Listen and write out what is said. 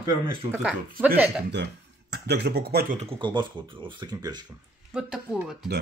На первом месте вот Какая? Это вот с перчиком, да. Также покупать вот такую колбаску вот с таким перчиком. Вот такую вот. Да.